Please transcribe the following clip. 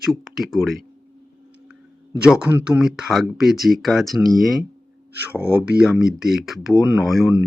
চুপটি করে। যখন তুমি থাকবে যে কাজ নিয়ে, সবই আমি দেখব নয়ন।